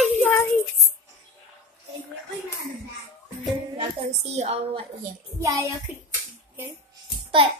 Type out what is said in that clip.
Guys. I can see all right here. Yeah, you can. But.